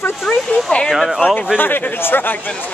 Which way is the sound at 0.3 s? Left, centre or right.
Centre.